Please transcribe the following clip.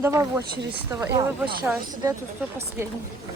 Давай в очередь вставай. Я вибачаюся, де тут хто последний?